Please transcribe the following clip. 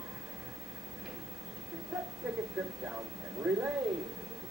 Let's take a trip down memory lane.